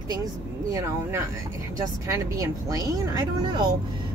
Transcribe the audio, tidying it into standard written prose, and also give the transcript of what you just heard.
Things, you know, not just kind of being plain. I don't know.